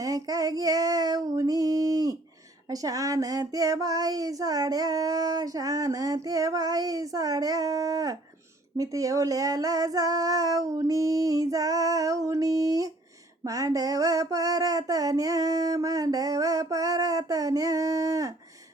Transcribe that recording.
काय घेऊनी. शान ते बाई साड्या, शान ते बाई साड्या, मी ते येवल्याला जाऊनी जाऊनी. मांडव परतन्या, मांडव परतन्या.